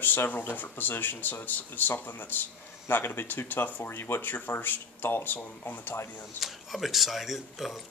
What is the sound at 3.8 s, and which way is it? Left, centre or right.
Speech, left.